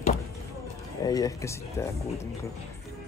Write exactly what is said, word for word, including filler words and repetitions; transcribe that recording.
Ei ehkä sitä kuitenkaan.